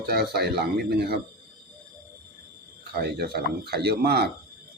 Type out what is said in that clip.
จะใส่หลังนิดนึงครับ ไข่จะใส่หลังไข่เยอะมาก